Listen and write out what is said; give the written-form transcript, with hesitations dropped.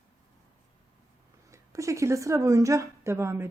Bu şekilde sıra boyunca devam ediyorum.